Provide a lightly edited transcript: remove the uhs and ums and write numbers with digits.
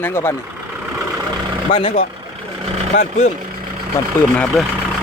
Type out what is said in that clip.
หยังก็บ้านนี่ บ้านหยังก็ บ้านปื้ม บ้านปื้มนะครับเด้อ